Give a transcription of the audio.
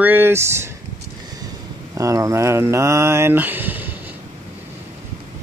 Spruce. I don't know, 9.